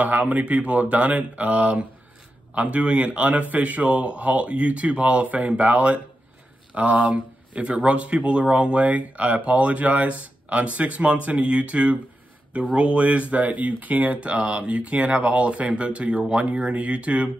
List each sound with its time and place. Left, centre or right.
0.0 s speech: right